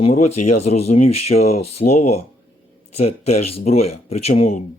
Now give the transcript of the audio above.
Році я зрозумів, що слово — це теж зброя, причому